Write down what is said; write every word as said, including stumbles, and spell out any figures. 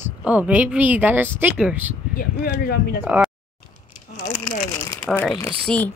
Oh, maybe that is stickers. Yeah, maybe other zombie. That's Alright. Uh, open another one. Alright, let's see.